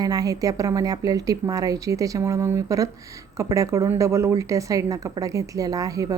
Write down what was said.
आहे त्याप्रमाणे आपल्याला टीप मारायची, त्याच्यामुळे मग मी परत कपड्याकडून डबल उलट्या साईडनं कपडा घेतलेला आहे.